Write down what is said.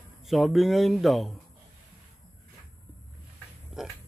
Sabi ngayon daw.